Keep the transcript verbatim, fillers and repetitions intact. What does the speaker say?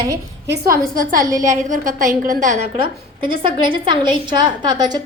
आहे. हे स्वामीसुद्धा चाललेले आहेत बरं का ताईंकडं आणि दादाकडं. त्यांच्या सगळ्यांच्या चांगल्या इच्छा दादाच्या.